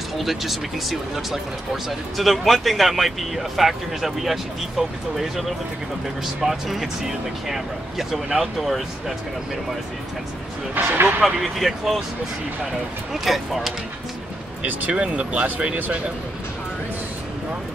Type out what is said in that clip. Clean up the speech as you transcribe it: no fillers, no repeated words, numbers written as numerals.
Hold it just so we can see what it looks like when it's boresighted. So the one thing that might be a factor here is that we actually defocus the laser a little bit to give a bigger spot so we can see it in the camera. Yeah. So in outdoors, that's going to minimize the intensity. So we'll probably, if you get close, we'll see kind of how far away you can see it. Is 2 in the blast radius right now?